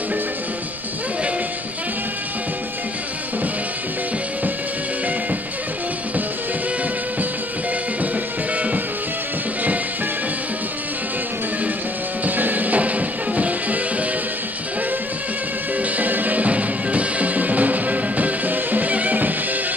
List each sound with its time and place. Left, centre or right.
8.5 s music: right
12.3 s music: right
15.8 s music: right